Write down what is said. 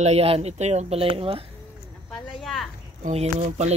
Palayahan. Ito yung palaya, ma. Ang palaya. Oh, yan yung palaya.